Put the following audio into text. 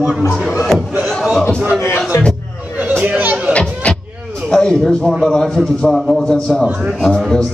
Hey, here's one about I-55 North and South. I guess.